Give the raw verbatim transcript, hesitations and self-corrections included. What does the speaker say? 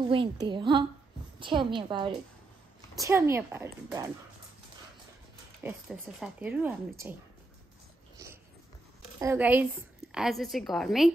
Went there, huh? Tell me about it. Tell me about it, Brown. यस्तो छ साथीहरू हाम्रो चाहिँ। हेलो गाइज, आज चाहिँ घरमै।